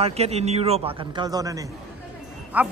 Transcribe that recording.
Market in Europe ah kan kal dawn a ni. A.